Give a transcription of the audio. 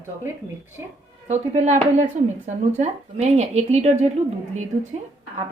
Chocolate milkshake. સૌથી પહેલાં આપણે લેશું મિક્સરનું જાર. તો મેં અહીંયા 1 લીટર જેટલું દૂધ લીધું છે.